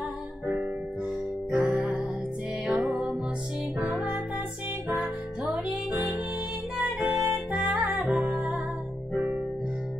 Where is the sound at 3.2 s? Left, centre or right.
Centre.